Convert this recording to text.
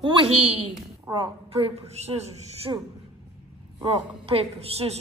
Wee! Rock, paper, scissors, shoot. Rock, paper, scissors.